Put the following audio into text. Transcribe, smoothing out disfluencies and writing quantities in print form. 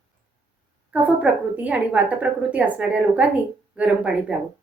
कफ प्रकृती आणि वातप्रकृती असणाऱ्या लोकांनी गरम पाणी प्यावं.